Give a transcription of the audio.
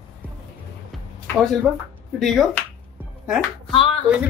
और शिल्पा ठीक हो? हैं? हाँ। कोई नहीं।